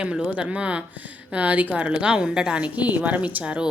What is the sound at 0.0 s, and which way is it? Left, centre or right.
A woman's voice, centre.